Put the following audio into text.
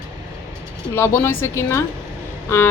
লবণ হয়েছে কি না। আর।